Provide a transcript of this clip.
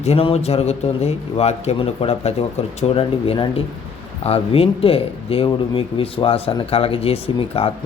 దినము జరుగుతుంది. ఈ వాక్యమును కూడా ప్రతి ఒక్కరు చూడండి, వినండి. ఆ వింటే దేవుడు మీకు విశ్వాసాన్ని కలగజేసి మీకు ఆత్మ.